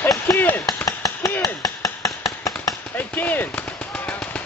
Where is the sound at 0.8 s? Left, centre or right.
Left.